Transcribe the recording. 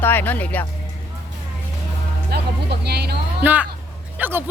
ต่อยนนท์อีกแล้ว แล้วก็พูดบอกไงเนาะ เนาะแล้วก็